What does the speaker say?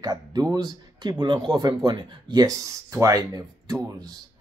4, 12. Ki boul ankò, fè m konnen? Yes, 3 et 9, 12.